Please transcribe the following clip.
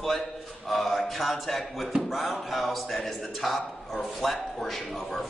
Foot, contact with the roundhouse, that is the top or flat portion of our